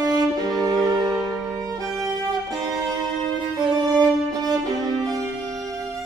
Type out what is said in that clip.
(no speech)